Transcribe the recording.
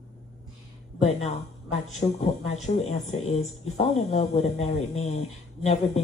But no, my true answer is you fall in love with a married man, never been.